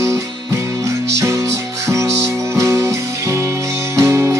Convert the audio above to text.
I jumped across for you.